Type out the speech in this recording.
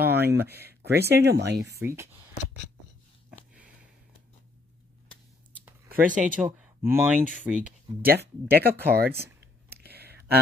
Time Criss Angel Mindfreak. Criss Angel Mindfreak deck of cards.